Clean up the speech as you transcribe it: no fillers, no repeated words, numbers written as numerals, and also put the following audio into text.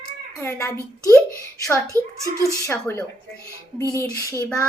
নাবিকটির সঠিক চিকিৎসা হলো। বিলের সেবা।